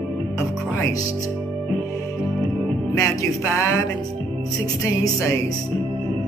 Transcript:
of Christ. Matthew 5:16 says,